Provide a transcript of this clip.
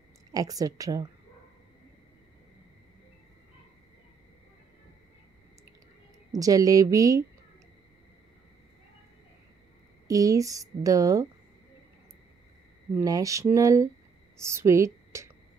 etc. Jalebi is the national sweet.